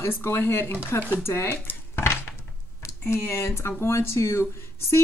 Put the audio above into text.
Let's go ahead and cut the deck. And I'm going to see